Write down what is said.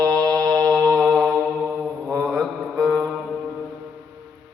الله أكبر.